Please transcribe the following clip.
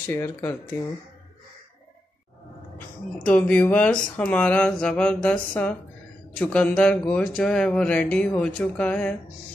Share करती हूँ। तो व्यूअर्स, हमारा ज़बरदस्त सा चुकंदर गोश्त जो है वो रेडी हो चुका है।